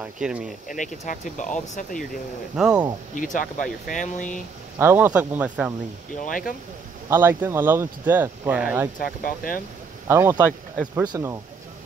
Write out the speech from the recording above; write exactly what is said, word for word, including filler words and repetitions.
Are you kidding me? And they can talk to you about all the stuff that you're dealing with. No. You can talk about your family. I don't want to talk about my family. You don't like them? I like them. I love them to death. But I, yeah, you can talk about them. I don't want to talk. It's personal.